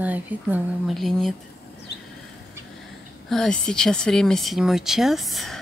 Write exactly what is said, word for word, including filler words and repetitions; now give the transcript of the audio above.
Видно вам или нет? А сейчас время седьмой час.